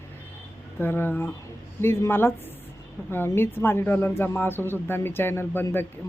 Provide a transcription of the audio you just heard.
तर प्लीज मीच माझे डॉलर जमा असूनसुद्धा मी चॅनल बंद.